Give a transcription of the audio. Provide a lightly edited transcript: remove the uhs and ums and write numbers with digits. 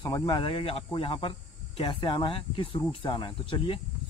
समझ में आ जाएगा कि आपको यहाँ पर कैसे आना है, किस रूट से आना है। तो चलिए।